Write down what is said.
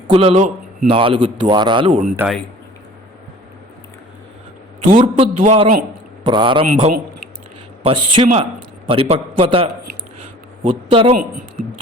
దిక్కులలో 4 ద్వారాలు ఉంటాయి. తూర్పు ద్వారం ప్రారంభం, పశ్చిమ పరిపక్వత, ఉత్తరం.